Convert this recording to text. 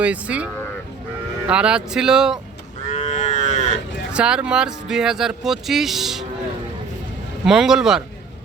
রয়েছি। আর আজ ছিল 4 মার্চ 2025 মঙ্গলবার।